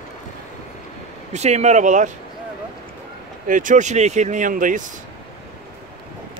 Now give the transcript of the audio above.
Hüseyin merhabalar. Merhaba. Churchill heykelinin yanındayız.